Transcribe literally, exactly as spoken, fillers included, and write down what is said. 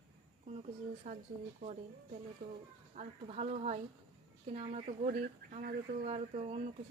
কোনো কিছু সাহায্য যদি করে তাহলে তো আর একটু ভালো হয়। কিনা আমরা তো গরিব, আমাদের তো আর তো অন্য কিছু।